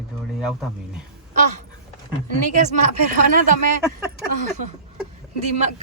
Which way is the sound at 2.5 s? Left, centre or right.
Centre.